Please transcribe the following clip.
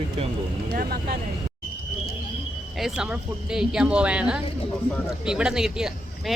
നമ്മൾ ഫുഡ് കഴിക്കാൻ പോവാണ്. ഇവിടെ നിന്ന് കിട്ടിയ.